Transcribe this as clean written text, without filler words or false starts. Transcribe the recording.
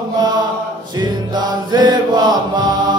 မှာ ရှင်သန်စေဘဝမှာ။